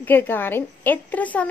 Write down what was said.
Gagarin എത്ര സമയം